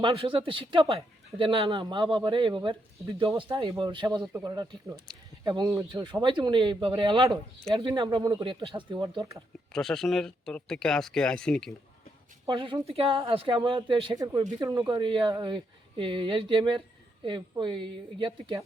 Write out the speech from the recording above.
মানুষের যাতে শিক্ষা পায় যে না না, মা বাবারে এভাবে বৃদ্ধ অবস্থা এভাবে সেবা যত্ন করাটা ঠিক নয় এবং সবাই যেমন এই ব্যাপারে অ্যালার্ট হয়, এর জন্য আমরা মনে করি একটা শাস্তি হওয়ার দরকার। প্রশাসনের তরফ থেকে আজকে আইসিনি কেউ? প্রশাসন থেকে আজকে আমাদের শেখের বিক্রমনগর SDM এর ইয়ার থেকে।